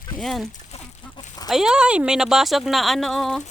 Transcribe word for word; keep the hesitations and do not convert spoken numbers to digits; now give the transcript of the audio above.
Ayan. Ay, ay, may nabasag na ano, oh.